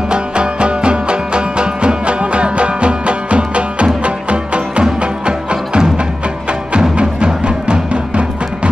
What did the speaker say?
(no speech)